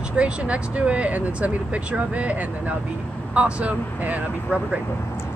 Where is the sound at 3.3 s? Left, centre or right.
Right.